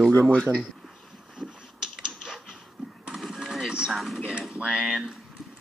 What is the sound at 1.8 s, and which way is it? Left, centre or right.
Mechanisms, centre.